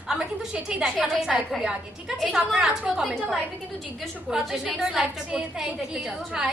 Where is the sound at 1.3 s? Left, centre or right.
Centre.